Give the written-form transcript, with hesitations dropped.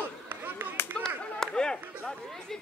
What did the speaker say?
Here.